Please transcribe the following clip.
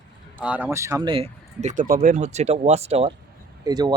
আর আমার সামনে দেখতে পাবেন হচ্ছে এটা ওয়াচ টাওয়ার। এই যে।